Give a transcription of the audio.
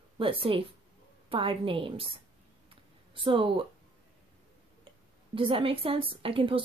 let's say, 5 names. So does that make sense? I can post